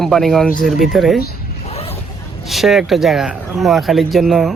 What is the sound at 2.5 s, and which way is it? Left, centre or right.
Speech, centre.